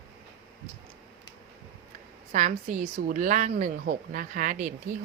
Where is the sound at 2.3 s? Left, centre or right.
Right.